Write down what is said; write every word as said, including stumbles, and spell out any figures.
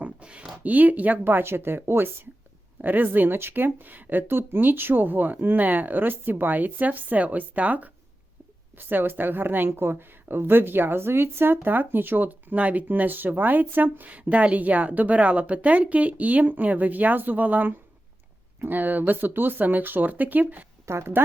І, як бачите, ось резиночки, тут нічого не розстібається, все ось так, все ось так гарненько вив'язується, так, нічого тут навіть не зшивається. Далі я добирала петельки і вив'язувала висоту самих шортиків. Так,